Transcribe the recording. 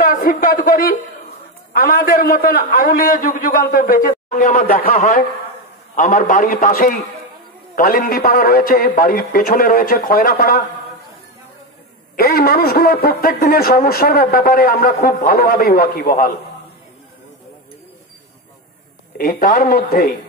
আশীর্বাদ করি আমাদের মতন আউলিয়া যুগ যুগান্ত বেঁচে। আমার দেখা হয়, আমার বাড়ির পাশেই কালিন্দিপাড়া রয়েছে, বাড়ির পেছনে রয়েছে খয়রাপাড়া। এই মানুষগুলোর প্রত্যেক দিনের সমস্যার ব্যাপারে আমরা খুব ভালোভাবেই ওয়াকিবহাল। এই তার মধ্যেই।